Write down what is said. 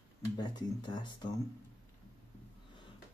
Betintáztam.